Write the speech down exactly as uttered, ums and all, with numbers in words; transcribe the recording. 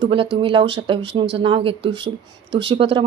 युट्यूबला तुम्ही लावू शकता. विष्णूंचं नाव घेत तुळशी तुळशीपत्र.